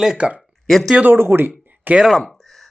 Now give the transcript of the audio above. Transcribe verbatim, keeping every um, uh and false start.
Laker എത്തിയതോടുകൂടി Keralam